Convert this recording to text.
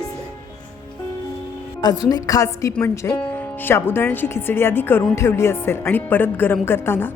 अजून एक खास टीप म्हणजे साबुदाण्याची खिचडी आधी करून ठेवली असेल आणि परत गरम करताना.